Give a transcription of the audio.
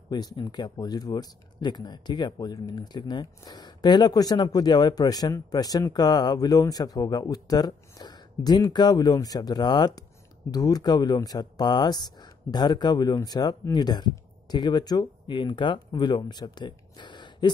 आपको इनके opposite words लिखना है, ठीक है, अपोजिट मीनिंग्स लिखना है। पहला क्वेश्चन आपको दिया हुआ है प्रश्न। प्रश्न का विलोम शब्द होगा उत्तर, दिन का विलोम शब्द रात, दूर का विलोम शब्द पास, डर का विलोम शब्द निडर। ठीक है बच्चों, ये इनका विलोम शब्द है। इस।